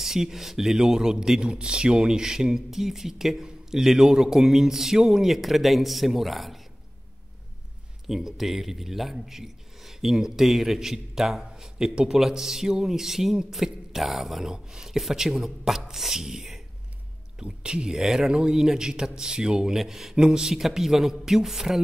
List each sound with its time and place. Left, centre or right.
0.0 s a man's voice: centre
8.1 s a man's voice: centre
17.4 s speech: centre
17.9 s a man's voice: centre
19.8 s a man's voice: centre